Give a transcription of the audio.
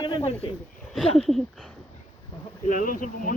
ಇಲ್ಲ, ಅಲ್ಲೊಂದು ಸ್ವಲ್ಪ.